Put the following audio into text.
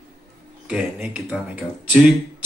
Oke, ini kita naik ke cek.